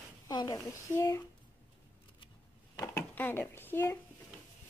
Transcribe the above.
And over here. And over here.